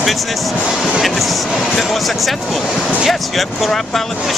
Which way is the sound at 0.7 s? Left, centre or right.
Centre.